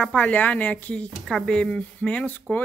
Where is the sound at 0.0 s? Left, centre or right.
Left.